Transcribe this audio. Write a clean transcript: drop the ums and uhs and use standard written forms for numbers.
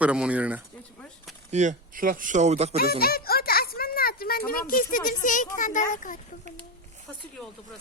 Verem onun yerine. Ne çıkmış? İyi. Şurak şu tak vereceğiz onu. Evet, orada açman lazım. Ben demek ki istediğim şeyi iki tane daha kat bunu. Fasulye oldu burası.